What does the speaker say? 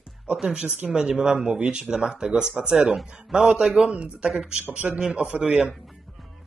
O tym wszystkim będziemy Wam mówić w ramach tego spaceru. Mało tego, tak jak przy poprzednim, oferuję